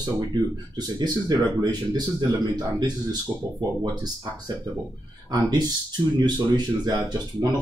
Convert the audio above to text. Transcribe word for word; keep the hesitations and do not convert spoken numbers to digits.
That we do to say this is the regulation, this is the limit, and this is the scope of what, what is acceptable. And these two new solutions, they are just one of